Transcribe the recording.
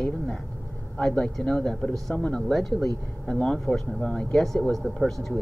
Gave him that? I'd like to know that. But it was someone allegedly in law enforcement. Well, I guess it was the person who